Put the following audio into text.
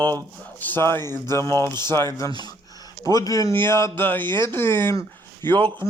Olsaydım, olsaydım. Bu dünyada yerim yok.